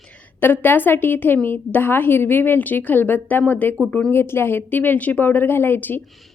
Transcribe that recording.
तर त्यासाठी इथे मी 10 हिरवी वेलची खलबत्त्यामध्ये कुटून घेतली आहे, ती वेलची पावडर घालायची.